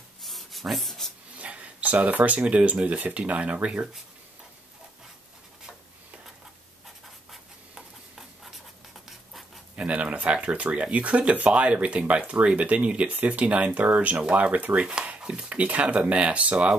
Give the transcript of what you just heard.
Right? So the first thing we do is move the 59 over here. And then I'm going to factor 3 out. You could divide everything by 3, but then you'd get 59 thirds and a y over 3. It'd be kind of a mess, so I